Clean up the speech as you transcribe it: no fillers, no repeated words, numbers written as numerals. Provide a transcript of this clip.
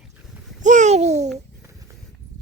જાવી.